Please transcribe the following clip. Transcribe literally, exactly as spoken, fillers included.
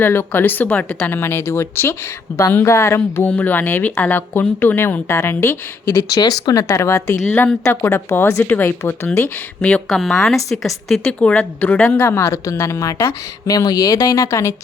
కలుసుబాటుతనం అనేది వచ్చి బంగారం భూములు అనేవి అలా కొంటూనే ఉంటారండి. ఇది చేసుకున్న తర్వాత ఇల్లంతా కూడా పాజిటివ్ అయిపోతుంది. మీ యొక్క మానసిక స్థితి కూడా దృఢంగా మారుతుందనమాట. మేము ఏదైనా కానీ.